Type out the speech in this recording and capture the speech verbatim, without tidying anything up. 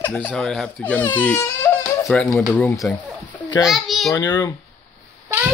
This is how I have to get him to eat. Threaten with the room thing. Okay, go in your room. Bye.